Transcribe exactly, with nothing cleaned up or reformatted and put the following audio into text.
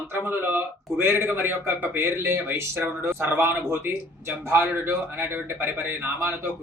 మంత్రములలో కుబేరుడికి మరి యొక్క పేర్లే వైశ్రవణుడు, సర్వానుభూతి, జంభాలుడు అనేటువంటి పరిపరి నామాలతో.